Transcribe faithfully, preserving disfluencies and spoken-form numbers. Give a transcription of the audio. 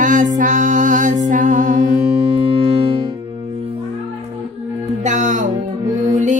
সা সা। দাও বলে।